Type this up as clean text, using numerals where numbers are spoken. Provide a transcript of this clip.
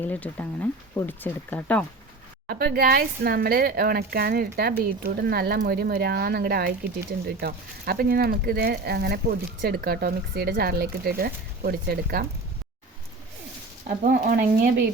ഇട്ടിട്ട് അങ്ങനെ പൊടിച്ചെടുക്കാം കേട്ടോ. അപ്പോൾ ഗായ്സ്, നമ്മൾ ഉണക്കാനിട്ട ബീട്രൂട്ട് നല്ല മൊരി മൊരാന്നങ്ങോട്ട് ആയി കിട്ടിയിട്ടുണ്ട് കേട്ടോ. അപ്പം ഇനി നമുക്കിത് അങ്ങനെ പൊടിച്ചെടുക്കാം കേട്ടോ. മിക്സിയുടെ ജാറിലേക്ക് ഇട്ടിട്ട് പൊടിച്ചെടുക്കാം. അപ്പോൾ ഉണങ്ങിയ.